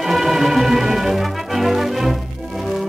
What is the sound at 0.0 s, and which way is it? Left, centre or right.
Brass instrument, centre.